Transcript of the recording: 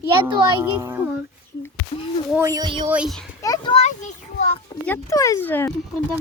Я тоже хочу. Ой-ой-ой. Я тоже хочу. Я тоже.